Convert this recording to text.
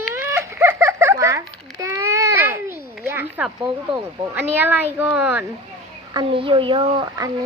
What's that? ได้หวีอ่ะ อีสับโป้งโป่งโป่งอันนี้อะไรก่อน อันนี้โยโย่อันนี้